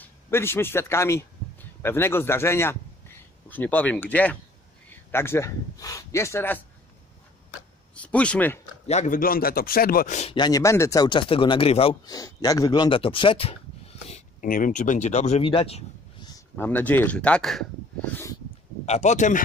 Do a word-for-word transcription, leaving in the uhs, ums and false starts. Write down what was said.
Byliśmy świadkami pewnego zdarzenia, już nie powiem gdzie. Także jeszcze raz spójrzmy, jak wygląda to przed, bo ja nie będę cały czas tego nagrywał. Jak wygląda to przed. Nie wiem, czy będzie dobrze widać. Mam nadzieję, że tak. A potem